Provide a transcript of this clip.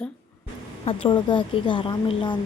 ಅದ್ರೊಳಗೆ ಆಕಿಗೆ ಆರಾಮಿಲ್ಲ.